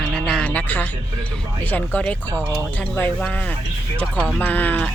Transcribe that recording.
ๆนานานะคะ ดิฉันก็ได้ขอท่านไว้ว่าจะขอมา